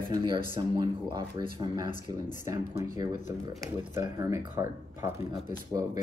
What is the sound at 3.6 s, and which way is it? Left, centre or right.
Speech, centre.